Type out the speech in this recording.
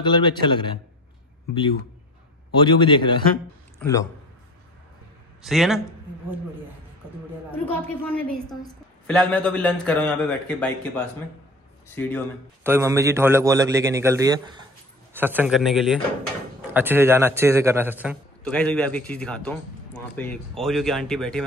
Colour भी अच्छा लग रहा है, ब्लू। और जो भी देख रहा है लो, सही है ना? बहुत बढ़िया है, कभी बढ़िया लगा। रुको आपके फोन में भेजता हूँ इसको। फिलहाल मैं तो अभी लंच कर रहा हूँ यहाँ पे बैठ के बाइक के पास में सीढ़ियों में। तो मम्मी जी ढोलक वोलक लेके निकल रही है सत्संग करने के लिए। अच्छे से जाना, अच्छे से करना सत्संग। तो गाइस अभी आपको एक चीज़ दिखाता हूँ, वहाँ पे एक और जो की आंटी बैठी है।